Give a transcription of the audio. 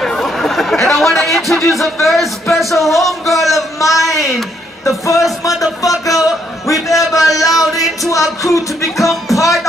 And I want to introduce a very special homegirl of mine. The first motherfucker we've ever allowed into our crew to become part